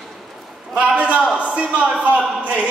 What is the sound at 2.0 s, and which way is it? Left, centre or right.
Speech, right.